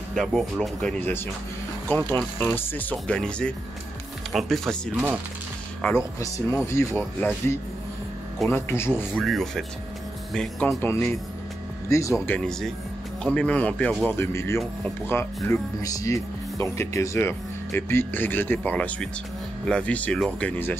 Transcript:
D'abord l'organisation. Quand on sait s'organiser, on peut facilement vivre la vie qu'on a toujours voulu en fait. Mais quand on est désorganisé, quand bien même on peut avoir de millions, on pourra le bousiller dans quelques heures et puis regretter par la suite. La vie, c'est l'organisation.